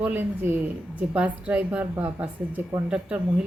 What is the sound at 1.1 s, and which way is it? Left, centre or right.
A woman's voice, right.